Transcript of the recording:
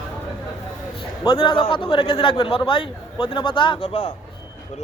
পুদিনা কত করে কেজি রাখবেন বড় ভাই? পুদিনা পাতা? করবা।